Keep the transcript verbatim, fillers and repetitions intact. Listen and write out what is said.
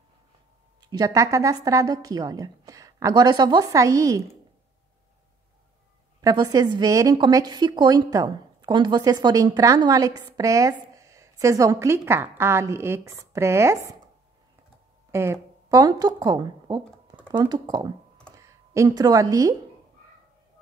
Já tá cadastrado aqui, olha. Agora, eu só vou sair pra vocês verem como é que ficou, então. Quando vocês forem entrar no AliExpress, vocês vão clicar AliExpress, é, ponto com, ponto com. Entrou ali.